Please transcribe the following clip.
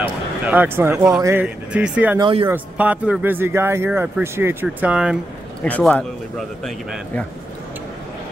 One. So excellent. Well, hey, TC, I know you're a popular, busy guy here. I appreciate your time. Thanks a lot. Absolutely, brother. Thank you, man. Yeah.